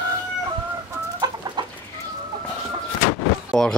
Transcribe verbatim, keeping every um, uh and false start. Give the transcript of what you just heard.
Arka